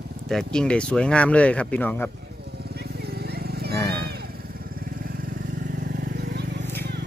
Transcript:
แตกกิ่งได้สวยงามเลยครับพี่น้องครับ